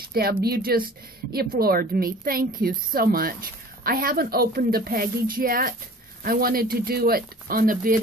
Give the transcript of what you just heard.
Deb. You floored me. Thank you so much. I haven't opened the package yet. I wanted to do it on the video.